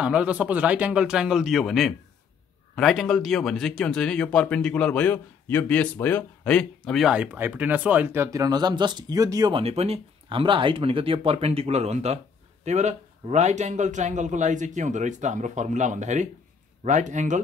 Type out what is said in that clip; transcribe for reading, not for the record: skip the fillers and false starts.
हामीलाई त suppose right angle triangle दियो भने, राइट एङ्गल दियो भने चाहिँ के हुन्छ भने यो पर्पेन्डिकुलर भयो, यो बेस भयो है। अब यो हाइपोटेनस हो, अहिले त्यतातिर नजाऊँ। जस्ट यो दियो भने पनि हाम्रो हाइट भनेको त यो पर्पेन्डिकुलर हो नि त। त्यही भएर राइट एङ्गल ट्रायङ्गलको लागि चाहिँ के हुँदो रहेछ त हाम्रो फर्मुला भन्दाखेरि राइट एङ्गल।